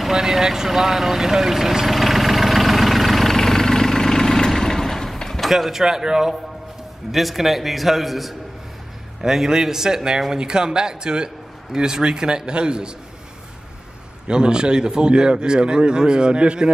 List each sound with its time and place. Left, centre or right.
0.0 s speech: centre
1.9 s vehicle: centre
3.3 s vehicle: centre
5.4 s speech: centre
5.9 s a man's voice: centre
7.1 s a man's voice: centre
9.2 s a man's voice: centre
14.2 s a man's voice: right